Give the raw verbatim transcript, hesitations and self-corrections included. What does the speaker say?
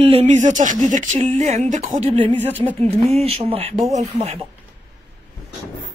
الهميزات تاخدي داكشي اللي عندك، خدي بالهميزات ما تندميش، ومرحبا وألف مرحبا.